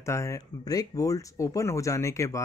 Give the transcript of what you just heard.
है। Break bolts open हो जाने के बाद।